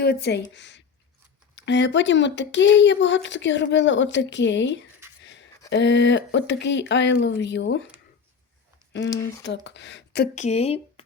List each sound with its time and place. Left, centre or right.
0.0 s speech: left
5.2 s a sound: left
5.7 s speech: left
9.4 s speech: left
10.3 s speech: left